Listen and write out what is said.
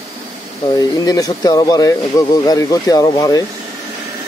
ওই ইঞ্জিনের শক্তি আরও বাড়ে, গাড়ির গতি আরও বাড়ে।